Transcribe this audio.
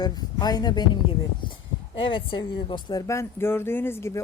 Aynı benim gibi. Evet sevgili dostlar, ben gördüğünüz gibi.